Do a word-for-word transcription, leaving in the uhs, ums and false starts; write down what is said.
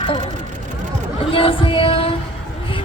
어, 안녕하세요.